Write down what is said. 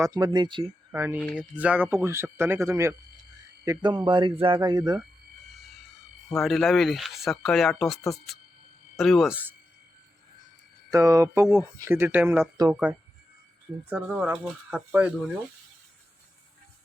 आतमध्ये न्यायची आणि जागा बघू शकता नाही का तुम्ही, एकदम बारीक जागा इथं. गाडी लावेली सकाळी 8 वाजताच रिवर्स. तर बघू किती टाईम लागतो काय. चला जवळ आपण हातपाय धुवून येऊ.